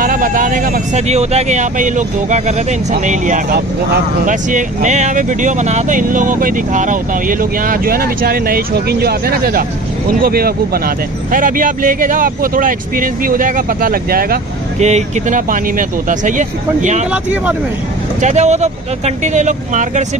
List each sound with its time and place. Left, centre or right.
0.0 s speech: right
17.1 s speech: centre
18.2 s speech: right